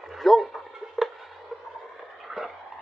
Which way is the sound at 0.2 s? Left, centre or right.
Centre.